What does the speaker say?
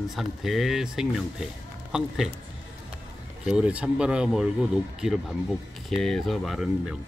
상태의 생명태, 황태. 겨울에 찬바람 몰고 녹기를 반복해서 마른.